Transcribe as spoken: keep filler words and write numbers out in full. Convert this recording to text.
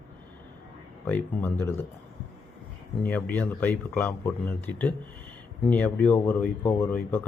பைப்பும் வந்துடுது. இனி அப்படியே அந்த பைப்பு கிளாம்ப் போட்டு நிறுத்திட்டு இனி அப்படியே ஒவ்வொரு பைப்பாக ஒவ்வொரு பைப்பாக.